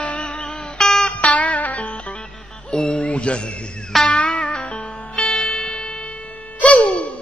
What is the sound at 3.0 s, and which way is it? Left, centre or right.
Music, left.